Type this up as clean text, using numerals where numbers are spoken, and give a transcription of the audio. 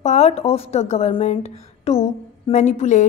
Part of the government to manipulate.